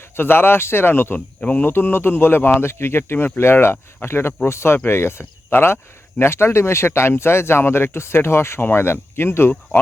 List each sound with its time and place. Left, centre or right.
0.2 s speech: left
1.4 s speech: left
1.6 s speech: left